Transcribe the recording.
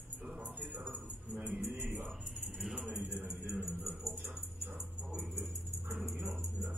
조사 방식에 따라서 분명히 1, 2위가 윤석열, 이재명, 이재명, 윤석열 엎치락뒤치락 하고 있고요. 큰 의미는 없습니다.